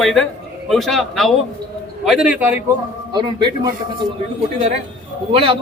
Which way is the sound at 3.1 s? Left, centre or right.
Centre.